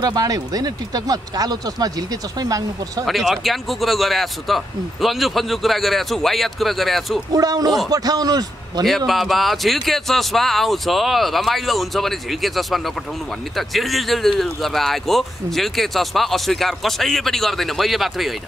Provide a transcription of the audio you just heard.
बाँडे हुँदैन टिकटकमा, कालो चस्मा झिल्के चस्मै माग्नुपर्छ। अनि अज्ञानको कुरा गरेको छु त, लन्जु फन्जु कुरा गरेको छु, वाहियात कुरा गरेको छु। उडाउनुहोस् पठाउनुहोस्। ए बाबा, झिल्के चस्मा आउँछ रमाइलो हुन्छ भने झिल्के चस्मा नपठाउनु भन्ने त झिल झिल झिल झिल गरेर आएको झिल्के चस्मा अस्वीकार कसैले पनि गर्दैन, मैले मात्रै होइन।